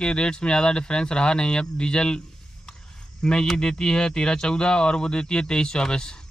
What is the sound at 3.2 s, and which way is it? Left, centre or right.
Speech, centre.